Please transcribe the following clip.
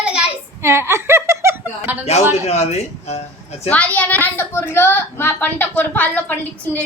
Yeah ఊరు వచ్చినావు అది? అచ్చా. మాది అనంతపూర్లో మా పంట కురపాల్లో పండించింది.